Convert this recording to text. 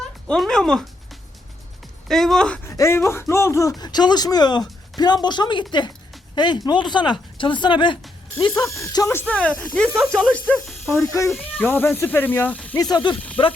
Olmuyor mu? Eyvah eyvah, ne oldu? Çalışmıyor. Plan boşa mı gitti? Hey, ne oldu sana? Çalışsana be. Nisa çalıştı. Nisa çalıştı. Harikayım. Ya ben süperim ya. Nisa dur. Bırak.